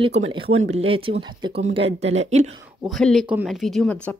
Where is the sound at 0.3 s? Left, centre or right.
Centre.